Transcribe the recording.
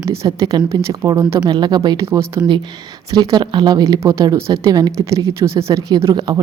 సత్య కనిపించకపోవడంతో మెల్లగా బయటికి వస్తుంది. శ్రీకర్ అలా వెళ్ళిపోతాడు. సత్య వెనక్కి తిరిగి చూసేసరికి ఎదురుగా.